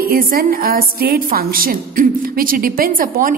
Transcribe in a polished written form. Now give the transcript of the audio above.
Is an state function which depends upon